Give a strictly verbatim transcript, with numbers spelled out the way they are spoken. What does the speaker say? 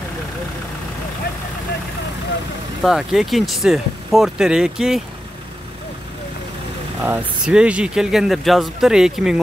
Так, экинчиси Портер эки. Свежий келген деп жазыптыр, эки миң.